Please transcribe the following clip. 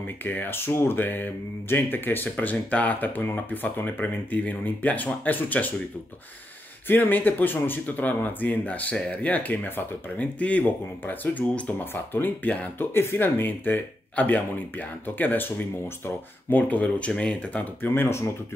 Assurde, gente che si è presentata e poi non ha più fatto né preventivi, non impianti, insomma è successo di tutto. Finalmente poi sono riuscito a trovare un'azienda seria che mi ha fatto il preventivo con un prezzo giusto, mi ha fatto l'impianto e finalmente abbiamo l'impianto che adesso vi mostro molto velocemente, tanto più o meno sono tutti.